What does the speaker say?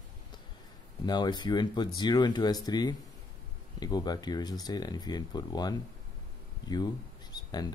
Now if you input 0 into S3, you go back to your original state, and if you input 1, you end